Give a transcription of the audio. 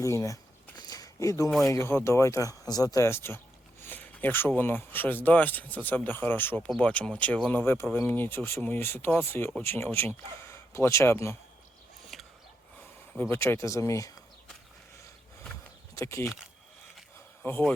Олійне. І думаю, його давайте затестю. Якщо воно щось дасть, то це буде хорошо. Побачимо, чи воно виправить мені цю всю мою ситуацію очень-очень плачебно. Вибачайте за мій такий говір.